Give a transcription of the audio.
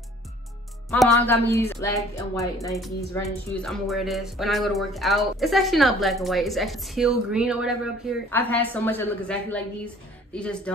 My mom got me these black and white Nikes running shoes. I'm gonna wear this when I go to work out. It's actually not black and white. It's actually teal green or whatever up here. I've had so much that look exactly like these. They just don't.